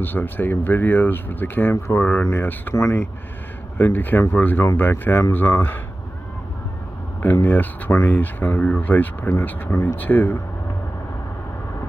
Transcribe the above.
I've taken videos with the camcorder and the S20. I think the camcorder is going back to Amazon, and the S20 is going to be replaced by an S22.